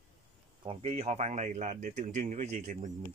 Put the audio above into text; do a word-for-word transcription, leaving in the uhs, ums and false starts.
Còn cái hoa văn này là để tượng trưng cho cái gì thì mình mình.